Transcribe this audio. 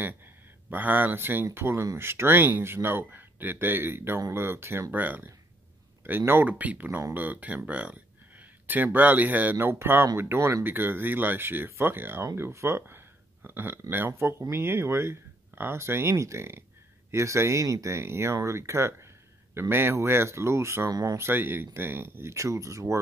Behind the scenes pulling the strings know that they don't love Tim Bradley. They know the people don't love Tim Bradley. Tim Bradley had no problem with doing it because he like, shit, fuck it. I don't give a fuck. They don't fuck with me anyway. I'll say anything. He'll say anything. He don't really cut. The man who has to lose something won't say anything. He chooses words.